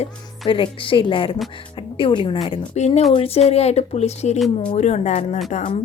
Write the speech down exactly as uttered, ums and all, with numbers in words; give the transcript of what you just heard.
ഒരു രക്ഷയില്ലായിരുന്നു, അടിപൊളി ഊണായിരുന്നു. പിന്നെ ഒഴിച്ചേറിയായിട്ട് പുളിശ്ശേരി മോരും ഉണ്ടായിരുന്നു കേട്ടോ.